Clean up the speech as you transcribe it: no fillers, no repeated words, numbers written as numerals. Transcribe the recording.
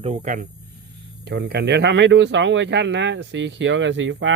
ดูกัน ชนกันเดี๋ยวทำให้ดู2เวอร์ชันนะสีเขียวกับสีฟ้า